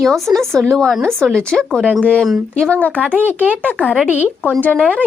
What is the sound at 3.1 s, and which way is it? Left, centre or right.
Speech, right.